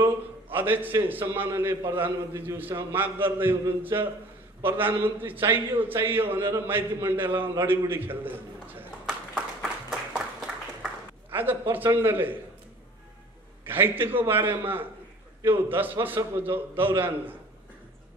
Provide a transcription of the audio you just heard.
अध्यक्ष सम्माननीय प्रधानमन्त्रीज्यूसँग माग गर्दै हुनुहुन्छ, प्रधानमन्त्री चाहियो चाहियो भनेर माइती मण्डेलामा लडीबुडी खेल्दै हुनुहुन्छ। आज प्रचण्डले घाइतेको बारेमा यो 10 वर्षको दौरानमा।